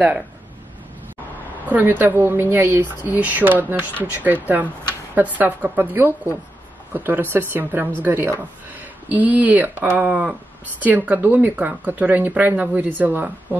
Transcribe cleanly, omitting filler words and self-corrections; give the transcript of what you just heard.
Подарок. Кроме того, у меня есть еще одна штучка, это подставка под елку, которая совсем прям сгорела. И стенка домика, которую я неправильно вырезала.